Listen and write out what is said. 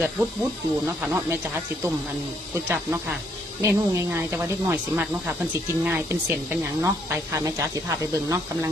อดวุดๆอยู่เนาะค่ะเนาะแม่จ๋าสิต้มอันก๋วยจั๊บเนาะค่ะ เมนูง่ายๆแต่ว่าเด็กน้อยสิมักเนาะค่ะเพิ่นสิกินง่ายเป็นเส้นเป็นหยังเนาะไปค่ะแม่จ๋าสิพาไปเบิ่งเนาะกำลัง